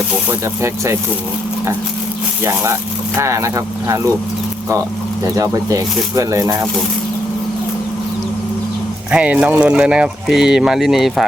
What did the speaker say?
ผมก็จะแพ็คใส่ถุงอ่ะ อย่างละ5นะครับ5ลูกก็เดี๋ยวจะเอาไปแจกเพื่อนๆเลยนะครับผม ให้น้องนนท์เลยนะครับพี่มารินีฝาก